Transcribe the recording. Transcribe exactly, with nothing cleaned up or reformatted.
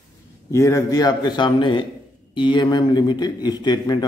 ये रख दिया आपके सामने E M M limited statement.